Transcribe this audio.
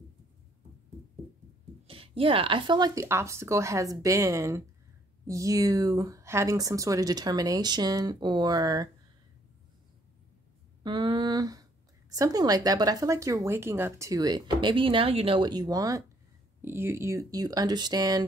Yeah, I feel like the obstacle has been you having some sort of determination or something like that. But I feel like you're waking up to it. Maybe now you know what you want. You understand.